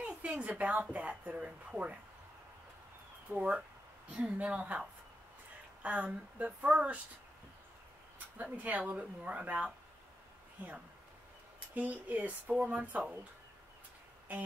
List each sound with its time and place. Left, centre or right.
0.0 s a sound: right
0.9 s speech: right
3.3 s speech: right
8.4 s speech: right
11.7 s speech: right
14.3 s speech: right